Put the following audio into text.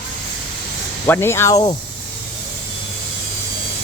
วันนี้เอา